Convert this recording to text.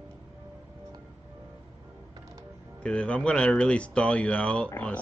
Because if I'm gonna really stall you out on